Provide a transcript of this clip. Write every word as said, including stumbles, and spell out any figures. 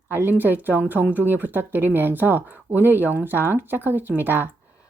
알림 설정 정중히 부탁드리면서 오늘 영상 시작하겠습니다.